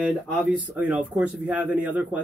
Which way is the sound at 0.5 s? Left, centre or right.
Centre.